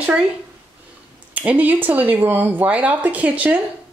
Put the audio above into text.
In the utility room, right off the kitchen.